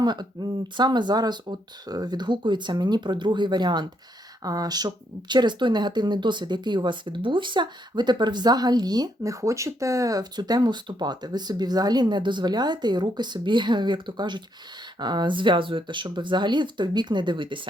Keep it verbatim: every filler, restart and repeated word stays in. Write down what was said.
М, Саме зараз от е, відгукується мені про другий варіант, а, що через той негативний досвід, який у вас відбувся, ви тепер взагалі не хочете в цю тему вступати. Ви собі взагалі не дозволяєте і руки собі, як то кажуть, а, зв'язуєте, щоб взагалі в той бік не дивитися.